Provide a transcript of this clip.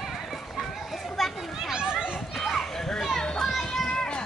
Let's go back in the house. I heard that.